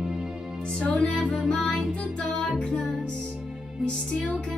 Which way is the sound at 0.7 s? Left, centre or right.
Left.